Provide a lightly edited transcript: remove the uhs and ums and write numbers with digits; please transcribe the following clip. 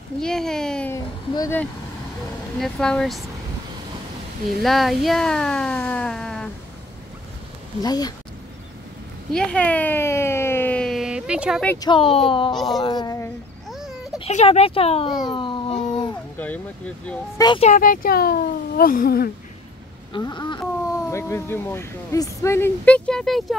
Yeah. Go there. The flowers. Ilaya. Ilaya. Yay! Picture, picture. Picture, picture. Okay, you make video. Picture, picture. Make video, Monica. He's smiling. Picture, picture.